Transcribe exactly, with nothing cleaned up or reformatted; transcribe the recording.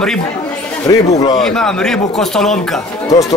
Ribu. Ribu u glavi. Imam ribu kostolomka. To.